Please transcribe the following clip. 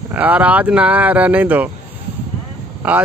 यार आज ना रहने दो। आज।